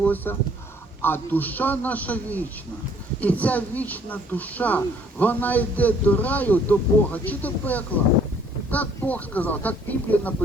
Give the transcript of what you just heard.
А душа наша вічна. І ця вічна душа, вона йде до раю, до Бога чи до пекла. Так Бог сказав, так в Біблії написано.